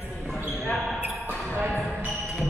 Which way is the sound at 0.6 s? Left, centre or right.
Centre.